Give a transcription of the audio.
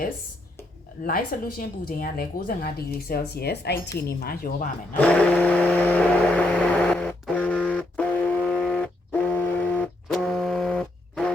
Lye solution ပူချိန်ကလည်း95 degree Celsius အဲ့အခြေအနေမှာရောပါမယ်နော်။